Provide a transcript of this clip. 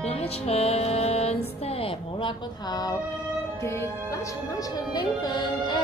拉長 step，好啦，個頭，記拉長拉長 lengthen。